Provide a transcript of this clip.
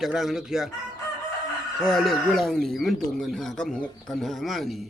จากล่างจักเทื่อ เพราะว่าเลขอยู่ล่างนี่มันตรงกัน 5 กับ 6 คัน 5 มานี่